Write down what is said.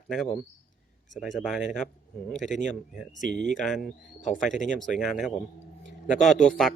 นะครับผม สบายๆเลยนะครับไทเทเนียมนะฮะสีการเผาไฟไทเทเนียมสวยงามนะครับผม แล้วก็ตัวฝัก